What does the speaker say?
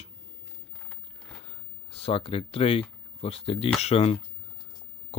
Sacred 3, First Edition.